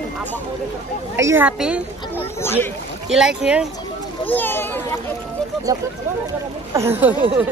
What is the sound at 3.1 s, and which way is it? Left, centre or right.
A child's voice, centre.